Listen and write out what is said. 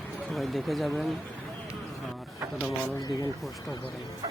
সবাই দেখে যাবেন। আর কতটা মানুষ দেখেন কষ্ট করে।